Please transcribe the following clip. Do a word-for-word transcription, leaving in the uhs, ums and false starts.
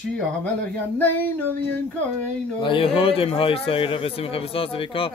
המלך יעננו ויום קוראנו. ליהודים היתה אורה ושמחה וששון ויקר.